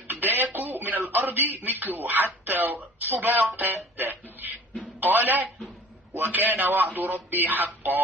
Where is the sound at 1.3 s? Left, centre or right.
Right.